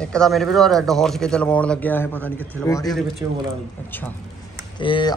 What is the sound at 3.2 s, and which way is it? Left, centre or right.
Speech, centre.